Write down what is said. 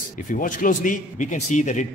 If you watch closely, we can see that it